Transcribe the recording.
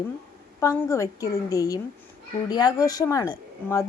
പങ്കുവയ്ക്കലിന്റെയും കൂടി ആഘോഷമാണ്.